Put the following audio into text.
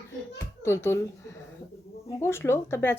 তুলতুল বসলো, তবে।